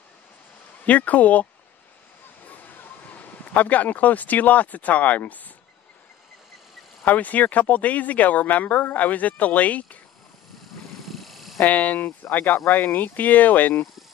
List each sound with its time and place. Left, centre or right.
0.8 s speech: left
7.1 s speech: left
11.1 s a sound: centre
11.6 s speech: left